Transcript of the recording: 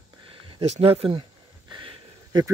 It's nothing. If